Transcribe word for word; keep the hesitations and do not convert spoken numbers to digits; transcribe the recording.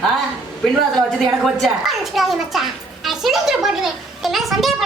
ஆ, பின்வாசல வச்சது எனக்கு வச்ச. நினைச்சுக்கிறாங்க மச்சான், நான் சிலிண்டர் போட்டுருவேன். என் மேல சந்தேகப்பட.